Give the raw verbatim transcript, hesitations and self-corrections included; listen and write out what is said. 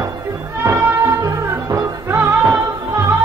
Güzel.